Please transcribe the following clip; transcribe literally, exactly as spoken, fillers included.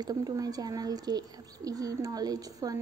Welcome to my channel K F E Knowledge Fun.